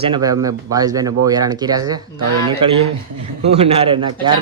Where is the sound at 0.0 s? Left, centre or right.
Centre.